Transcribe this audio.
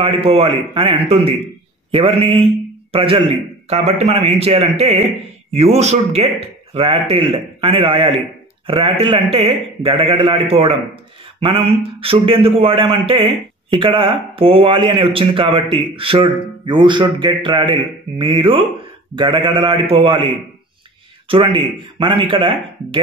గడగడలాడిపోవాలి అని అంటుంది. ఎవరిని? ప్రజల్ని. కాబట్టి మనం ఏం చేయాలంటే you should get rattled అని రాయాలి. రాటిల్డ్ అంటే గడగడలాడిపోవడం. మనం షుడ్ ఎందుకు వాడామంటే ఇక్కడ పోవాలి అని వచ్చింది కాబట్టి should, you should get rattled, మీరు గడగడలాడిపోవాలి. చూడండి, మనం ఇక్కడ.